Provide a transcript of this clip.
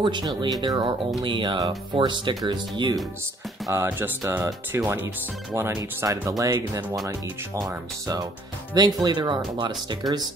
Fortunately, there are only 4 stickers used, just 2 on each, one on each side of the leg and then one on each arm. So thankfully there aren't a lot of stickers.